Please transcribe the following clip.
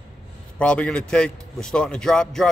It's probably going to take, we're starting to drop.